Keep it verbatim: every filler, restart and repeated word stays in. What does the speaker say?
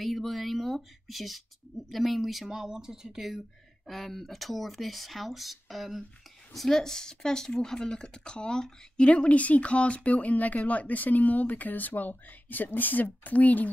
Available anymore, which is the main reason why I wanted to do um, a tour of this house. Um, so let's first of all have a look at the car. You don't really see cars built in Lego like this anymore because, well, it's a, this is a really